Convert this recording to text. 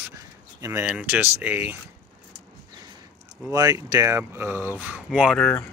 And then just a light dab of water.